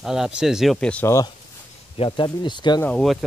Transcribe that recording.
Olha lá pra vocês verem, pessoal, ó. Já tá beliscando a outra.